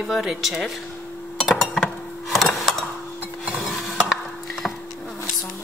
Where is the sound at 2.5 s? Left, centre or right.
Centre.